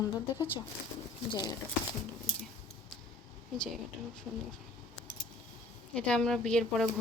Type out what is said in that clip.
সুন্দর দেখেছো জায়গাটা, খুব সুন্দর। এই জায়গাটা খুব সুন্দর। এটা আমরা বিয়ের পরে।